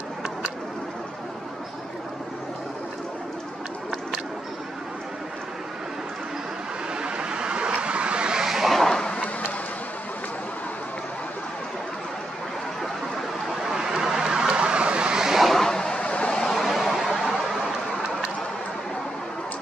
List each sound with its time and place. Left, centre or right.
7.0 s vehicle: right
8.5 s vehicle: centre
8.7 s a sound: centre
9.0 s a sound: left
13.7 s vehicle: centre
15.4 s vehicle: centre
15.7 s vehicle: centre
16.0 s vehicle: left
16.4 s a sound: centre